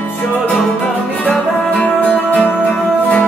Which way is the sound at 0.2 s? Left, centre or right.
Left.